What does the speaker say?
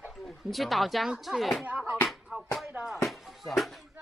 你去倒浆去。好贵的。是啊。